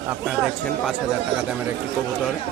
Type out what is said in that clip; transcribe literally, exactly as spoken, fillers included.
আপনারা দেখছেন পাঁচ হাজার টাকা দামের একটি কবুতর।